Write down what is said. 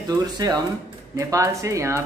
दूर से हम नेपाल से यहाँ।